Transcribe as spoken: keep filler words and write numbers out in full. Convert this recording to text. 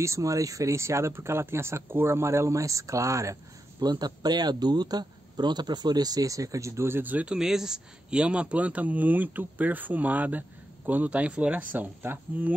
Ela é diferenciada porque ela tem essa cor amarelo mais clara. Planta pré-adulta, pronta para florescer cerca de doze a dezoito meses, e é uma planta muito perfumada quando está em floração, tá? Muito